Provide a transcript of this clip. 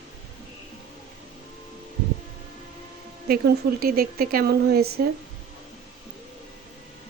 দেখুন ফুলটি দেখতে কেমন হয়েছে।